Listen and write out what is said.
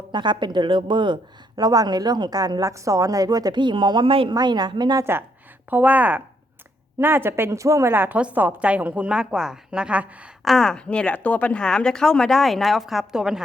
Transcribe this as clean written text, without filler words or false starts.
นะคะ เป็น The Lover ระวังในเรื่องของการรักซ้อนอะไรด้วย แต่พี่หญิงมองว่าไม่นะ ไม่น่าจะ เพราะว่า น่าจะเป็นช่วงเวลาทดสอบใจของคุณมากกว่านะคะ เนี่ยแหละตัวปัญหามันจะเข้ามาได้ Nine of Cups ตัวปัญหา